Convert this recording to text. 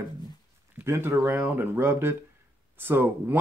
Bent it around and rubbed it. So